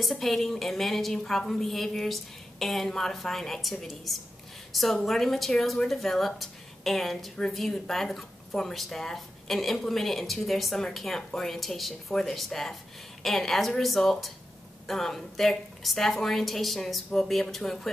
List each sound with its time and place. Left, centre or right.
0.0 s speech: centre